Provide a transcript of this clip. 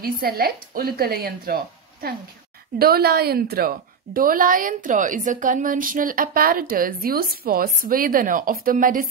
We select Ulukala Yantra. Thank you. Dola Yantra. Dola Yantra is a conventional apparatus used for Svedana of the medicine.